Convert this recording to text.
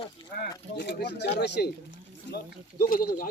एक एक रशी, चार रशी आहे. दोघं दोघं.